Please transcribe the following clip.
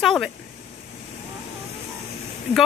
All of it. Go.